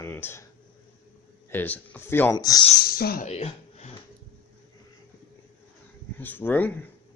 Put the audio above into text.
his fiancée. His room.